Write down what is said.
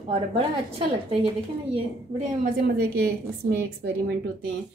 और बड़ा अच्छा लगता है। ये देखें ना, ये बड़े मज़े मज़े के इसमें एक्सपेरिमेंट होते हैं।